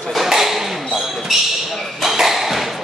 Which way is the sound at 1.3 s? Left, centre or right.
Centre.